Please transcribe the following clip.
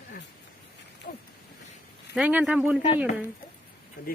ในเงินทำบุญพี่อยู่ไหน สวัสดี